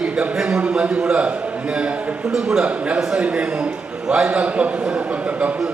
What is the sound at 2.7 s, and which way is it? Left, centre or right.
A man's voice, right.